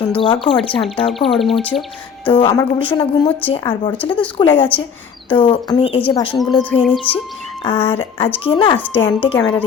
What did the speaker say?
ধোয়া, ঘর ঝাড় দেওয়া, ঘর মোছো। তো আমার গুবলু সোনা ঘুমোচ্ছে আর বড় ছেলে তো স্কুলে গেছে। তো আমি এই যে বাসনগুলো ধুয়ে নিচ্ছি। আর আজকে না স্ট্যান্ডে ক্যামেরা।